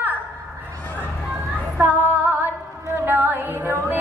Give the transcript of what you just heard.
สอนหนูหน่อยหนู